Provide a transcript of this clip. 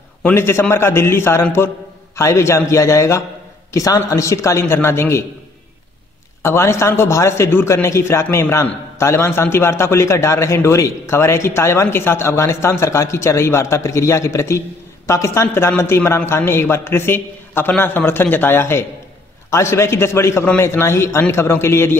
19 दिसंबर का दिल्ली सहारनपुर हाईवे जाम किया जाएगा। किसान अनिश्चितकालीन धरना देंगे। अफगानिस्तान को भारत से दूर करने की फिराक में इमरान, तालिबान शांति वार्ता को लेकर डाल रहे हैं डोरे। खबर है कि तालिबान के साथ अफगानिस्तान सरकार की चल रही वार्ता प्रक्रिया के प्रति पाकिस्तान प्रधानमंत्री इमरान खान ने एक बार फिर से अपना समर्थन जताया है। आज सुबह की 10 बड़ी खबरों में इतना ही। अन्य खबरों के लिए यदि।